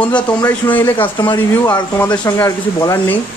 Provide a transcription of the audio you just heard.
বন্ধুরা, তোমরাই শুনে নিলে কাস্টমার রিভিউ, আর তোমাদের সঙ্গে আর কিছু বলার নেই।